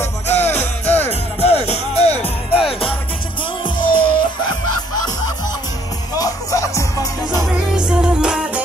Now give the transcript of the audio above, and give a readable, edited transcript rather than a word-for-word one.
Hey, hey, hey, hey, hey. There's a reason why.